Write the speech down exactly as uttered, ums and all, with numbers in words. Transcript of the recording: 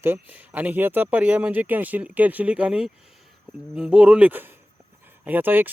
आणि ह्याचा पर्याय म्हणजे कॅन्शिल कॅल्शिलिक आणि बोरोलिक ह्याचा एक.